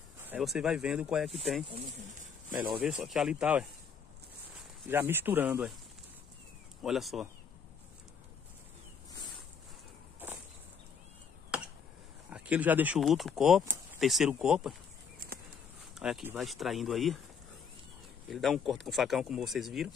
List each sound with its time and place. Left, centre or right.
0.2 s speech: centre
1.7 s speech: right
2.8 s speech: centre
4.8 s speech: centre
6.8 s speech: centre
11.5 s a sound: centre
12.3 s speech: centre
15.9 s speech: centre
18.3 s speech: centre